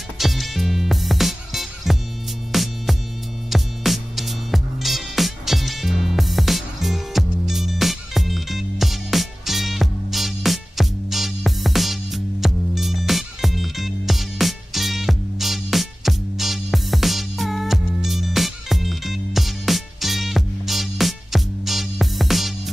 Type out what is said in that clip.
(no speech)